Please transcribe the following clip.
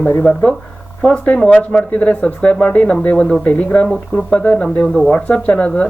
ಮರಿಬಾರ್ದು. First time watch ಮಾಡ್ತಿದ್ರೆ subscribe ಮಾಡಿ. ನಮ್ಮದೇ ಒಂದು ಟೆಲಿಗ್ರಾಮ್ ಗ್ರೂಪ್ ಅದ, ನಮ್ಮದೇ ಒಂದು ವಾಟ್ಸಪ್ ಚಾನಲ್ ಅದ.